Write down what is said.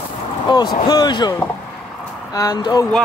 Oh, it's a Peugeot. And oh wow.